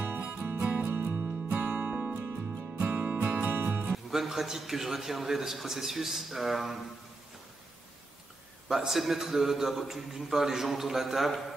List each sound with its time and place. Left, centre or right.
0.2 s music: right
0.8 s music: right
1.8 s music: right
3.4 s music: right
3.9 s a man's voice: centre
8.6 s a man's voice: centre